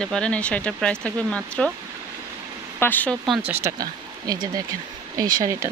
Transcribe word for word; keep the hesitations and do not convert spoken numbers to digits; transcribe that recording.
পারেন। এই শাড়িটার প্রাইস থাকবে মাত্র পাঁচশো পঞ্চাশ টাকা। এই যে দেখেন এই শাড়িটা।